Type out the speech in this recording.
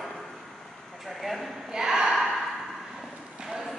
Can I try it again? Yeah. That was